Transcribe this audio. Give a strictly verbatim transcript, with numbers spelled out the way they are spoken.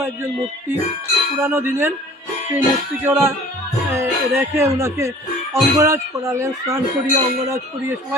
একজন মূর্তি পুরানো দিনের, সেই মূর্তিকে ওরা রেখে ওনাকে অঙ্গরাজ করালেন, স্নান করিয়ে অঙ্গরাজ করিয়ে সবাই।